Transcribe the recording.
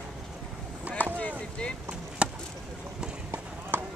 30-15.